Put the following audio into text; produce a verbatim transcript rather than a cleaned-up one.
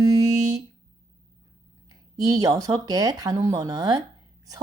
이 여섯 개 단음모는.